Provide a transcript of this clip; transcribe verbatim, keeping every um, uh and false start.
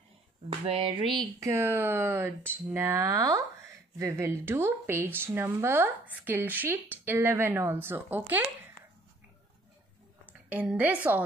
Very good. Now we will do page number skill sheet eleven also. Okay. In this also.